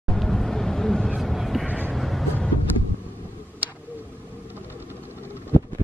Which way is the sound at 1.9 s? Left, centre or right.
Centre.